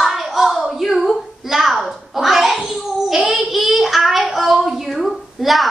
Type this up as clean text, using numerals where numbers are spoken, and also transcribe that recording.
I, O, U, loud. Okay? A, E, I, O, U, loud.